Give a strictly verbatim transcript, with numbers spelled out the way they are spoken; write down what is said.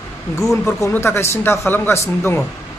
गुबुनफोरखौ हमनो थाखाय सिन्था खालामगासिनो दङ।